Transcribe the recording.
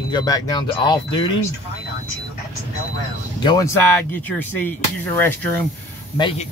You can go back down to off duty. Go inside, get your seat, use the restroom, make it.